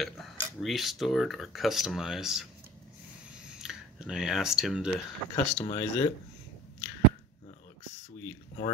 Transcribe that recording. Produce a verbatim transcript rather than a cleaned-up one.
Restored or customized. And I asked him to customize it. That looks sweet.